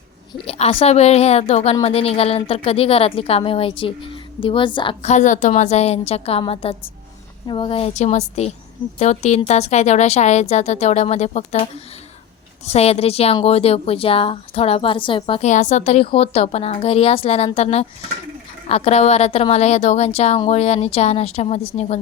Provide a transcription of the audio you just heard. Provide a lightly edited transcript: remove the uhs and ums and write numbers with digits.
असा वेळ ह्या दोघांमध्ये निघाल्यानंतर कधी घरातली कामे व्हायची? दिवस अख्खा जातो माझा ह्यांच्या कामातच. बघा याची मस्ती. तो 3 तास काय तेवढ्या शाळेत जातो, तेवढ्यामध्ये फक्त सह्याद्रीची आंघोळ, देवपूजा, थोडाफार स्वयंपाक हे असं तरी होतं. पण घरी असल्यानंतर ना 11-12 तर मला ह्या दोघांच्या आंघोळी आणि चहा नाश्त्यामध्येच निघून.